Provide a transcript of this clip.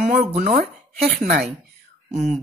গুণৰ শেষ নাই।